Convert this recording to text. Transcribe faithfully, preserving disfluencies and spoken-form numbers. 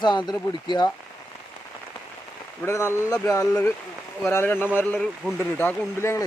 സാധനത്തിന് പിടിക്കുക. ഇവിടെ നല്ല ബ്രാലുള്ളൊരു വരാൽ കണ്ണന്മാരുള്ളൊരു കുണ്ടുണ്ട് കേട്ടോ. ആ കുണ്ടിൽ ഞങ്ങൾ.